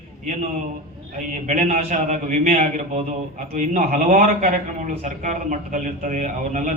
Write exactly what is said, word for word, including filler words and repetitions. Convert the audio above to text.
ಏನು ಈ ಬೆಳೆ ನಾಶ ಆದಾಗ ವಿಮೆ ಆಗಿರ್ಬೋದು ಅಥವಾ ಇನ್ನೂ ಹಲವಾರು ಕಾರ್ಯಕ್ರಮಗಳು ಸರ್ಕಾರದ ಮಟ್ಟದಲ್ಲಿರ್ತದೆ, ಅವನ್ನೆಲ್ಲ.